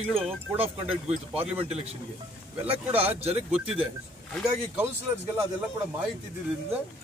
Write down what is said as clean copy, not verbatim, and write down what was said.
ತಿಂಗಳು code of conduct ಹೋಯ್ತು parliament ಎಲೆಕ್ಷನ್ಗೆ. ಇವೆಲ್ಲ ಕೂಡ ಜನಕ್ಕೆ ಗೊತ್ತಿದೆ. ಹಂಗಾಗಿ ಕೌನ್ಸಿಲರ್ಸ್ಗೆಲ್ಲ ಅದೆಲ್ಲ ಕೂಡ ಮಾಹಿತಿ ಇದ್ದಿದ್ದರಿಂದ.